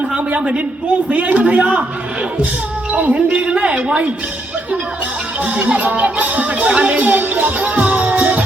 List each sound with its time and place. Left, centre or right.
0.3 s speech: right
2.9 s speech: right
5.5 s speech: right